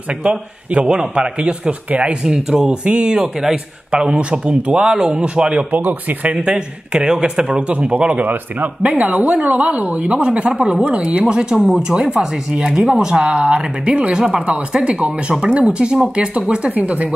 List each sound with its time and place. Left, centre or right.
0.2 s a man's voice: right
2.2 s a man's voice: centre
5.8 s a man's voice: right
6.3 s a man's voice: right
8.8 s speech: right
10.2 s a man's voice: right
13.6 s speech: right
14.2 s a man's voice: right